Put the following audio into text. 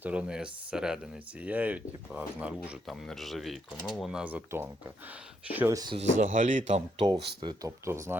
Сторони зсередини цієї, типу, а знаружи там нержавійку. Ну, вона затонка. Щось взагалі там товсте, тобто, знаєте.